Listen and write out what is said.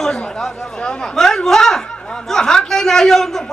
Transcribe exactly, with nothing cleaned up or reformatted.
મહેશ ભુવા, જો હાથ લઈને આવી જાવ તો.